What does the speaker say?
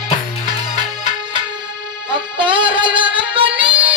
और कौरव अपनी।